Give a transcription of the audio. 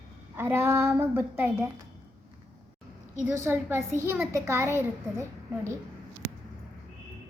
ಆರಾಮಾಗಿ ಬರ್ತಾ ಇದೆ. ಇದು ಸ್ವಲ್ಪ ಸಿಹಿ ಮತ್ತು ಖಾರ ಇರುತ್ತದೆ ನೋಡಿ.